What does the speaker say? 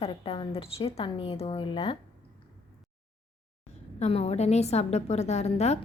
கரெக்டாக வந்துருச்சு, தண்ணி எதுவும் இல்லை. நம்ம உடனே சாப்பிட போகிறதா இருந்தால்.